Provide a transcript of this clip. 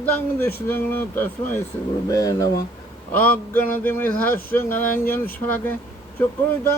তস্মৈ শ্রী গুরুবে নমঃ। অজ্ঞানতিমিরাস্য জ্ঞানাঞ্জন শলাকে চক্ষুরিতাং।